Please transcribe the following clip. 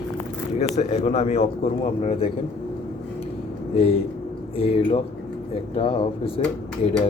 ঠিক আছে, এখন আমি অফ করবো, আপনারা দেখেন। এই হলো একটা অফ হয়েছে, এটা।